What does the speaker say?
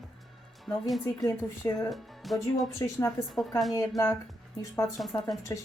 No więcej klientów się godziło przyjść na te spotkanie jednak, niż patrząc na ten wcześniejszy.